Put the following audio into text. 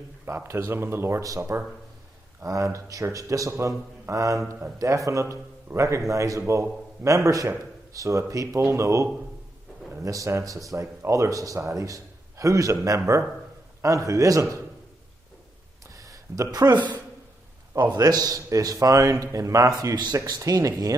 Baptism and the Lord's Supper, and church discipline, and a definite, recognizable membership, so that people know, and in this sense it's like other societies, who's a member and who isn't. The proof of this is found in Matthew 16 again.